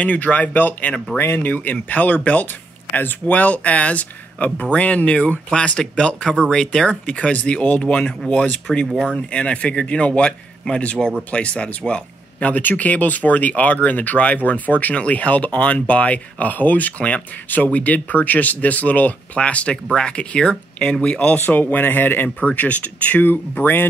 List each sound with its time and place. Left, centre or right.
0.0 s speech: left
1.1 s speech: left
1.4 s speech: left
21.5 s speech: left